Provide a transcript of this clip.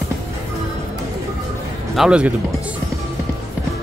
Now let's get the bonus.